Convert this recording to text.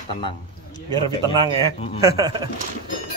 Tenang. Biar lebih tenang ya.